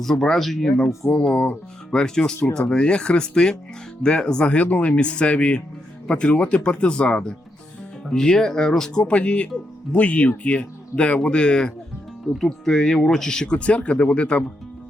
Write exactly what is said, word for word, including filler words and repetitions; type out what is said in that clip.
Зображені навколо Верхнього Струтина. Є хрести, де загинули місцеві патріоти-партизани. Є е, розкопані боївки, де вони тут є урочище Коцерка, де вони там.